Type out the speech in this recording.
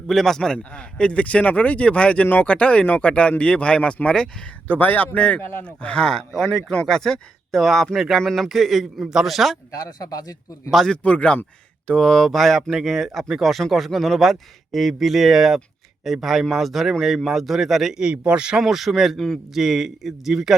বিলে মাছ মারেন। এই দেখছেন আপনারা, এই যে ভাই যে নৌকাটা, এই নৌকাটা দিয়ে ভাই মাছ মারে। তো ভাই আপনি, হ্যাঁ অনেক নৌকা আছে। তো আপনার গ্রামের নাম কি? এই দারসা, বাজিতপুর গ্রাম। তো ভাই আপনাকে অসংখ্য অসংখ্য ধন্যবাদ। এই বিলে এই ভাই মাছ ধরে এবং এই মাছ ধরে তার এই বর্ষা মরশুমের যে জীবিকা।